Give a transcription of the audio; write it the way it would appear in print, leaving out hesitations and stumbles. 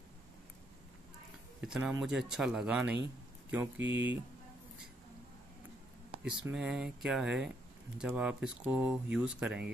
इतना मुझे अच्छा लगा नहीं, क्योंकि इसमें क्या है, जब आप इसको यूज़ करेंगे।